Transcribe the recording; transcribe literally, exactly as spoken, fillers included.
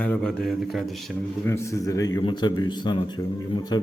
Merhaba değerli kardeşlerim. Bugün sizlere yumurta büyüsünü anlatıyorum. Yumurta